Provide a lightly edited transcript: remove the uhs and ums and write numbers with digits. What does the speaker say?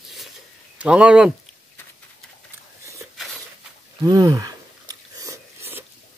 Quá ngon luôn.